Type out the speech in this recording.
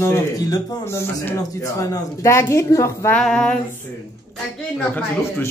Nur noch die Lippe und dann müssen wir noch die zwei Nasen. Da geht noch was. Da geht noch mal.